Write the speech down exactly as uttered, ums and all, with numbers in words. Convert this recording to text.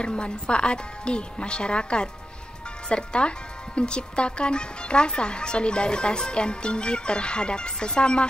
Bermanfaat di masyarakat, serta menciptakan rasa solidaritas yang tinggi terhadap sesama.